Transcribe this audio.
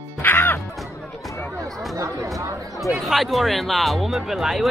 太多人了，我们本来以为。